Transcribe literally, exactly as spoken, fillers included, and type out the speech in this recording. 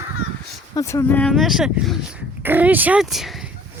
Пацани, вони ще кричать.